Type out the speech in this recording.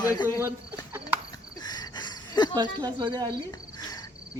सोबत first class मध्ये आली.